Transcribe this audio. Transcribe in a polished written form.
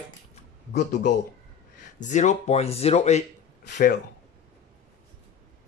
Good to go. 0.08 fail.